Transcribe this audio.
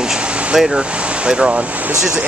Later on. This is